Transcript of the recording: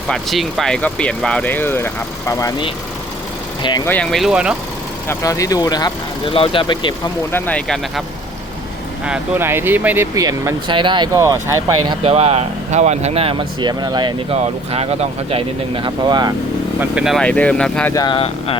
Flushing ไปก็เปลี่ยนวาล์วไดเออร์นะครับ ประมาณนี้ แผงก็ยังไม่รั่วเนาะครับเท่าที่ดูนะครับเดี๋ยวเราจะไปเก็บข้อมูลด้านในกันนะครับ ตัวไหนที่ไม่ได้เปลี่ยนมันใช้ได้ก็ใช้ไปนะครับ แต่ว่าถ้าวันข้างหน้ามันเสียมันอะไร อันนี้ก็ลูกค้าก็ต้องเข้าใจนิดนึงนะครับ เพราะว่ามันเป็นอะไรเดิมนะครับ ถ้าจะ